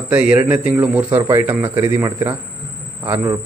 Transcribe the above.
ಮತ್ತು ಎರಡನೇ ತಿಂಗಳು 3000 ರೂಪಾಯಿ ಐಟಮ್ನ ಖರೀದಿ ಮಾಡ್ತೀರಾ, 600 ರೂಪಾಯಿ.